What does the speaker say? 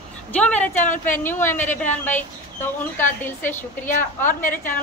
जो मेरे चैनल पे न्यू है मेरे बहन भाई, तो उनका दिल से शुक्रिया। और मेरे चैनल।